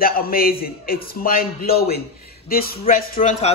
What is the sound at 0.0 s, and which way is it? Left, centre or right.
A man's voice, left.